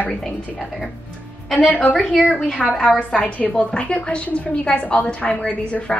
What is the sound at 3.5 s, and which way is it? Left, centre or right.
A woman's voice, left.